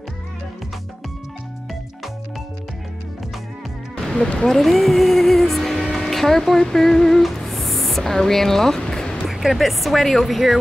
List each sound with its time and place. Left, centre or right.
4.0 s music: centre
4.5 s speech: centre
8.8 s music: centre
9.3 s speech: centre